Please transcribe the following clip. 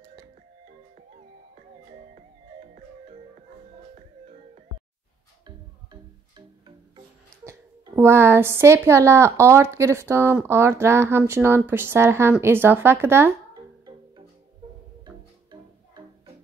و 3 پیاله آرد گرفتم. آرد را همچنان پشت سر هم اضافه کده.